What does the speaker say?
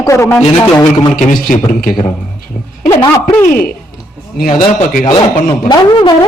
Romance. எனக்கு அவங்களுக்கு chemistry எப்படின்னு கேக்குறாங்க actually. இல்ல, நான் அப்படி நீங்க அதான் பண்ணோம். லவ் வேற.